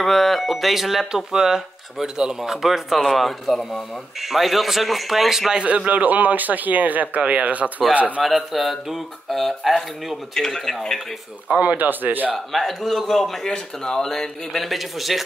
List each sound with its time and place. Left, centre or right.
0.0 s speech: centre
2.4 s speech: centre
3.0 s speech: centre
5.5 s a man's voice: right
5.9 s speech: right
8.2 s speech: centre
10.3 s speech: centre
11.4 s a man's voice: right
11.7 s speech: right
12.6 s speech: centre
13.5 s speech: centre